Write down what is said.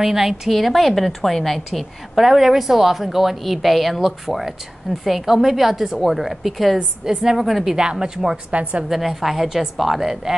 2019. It might have been in 2019, but I would every so often go on eBay and look for it and think, oh, maybe I'll just order it because it's never going to be that much more expensive than if I had just bought it.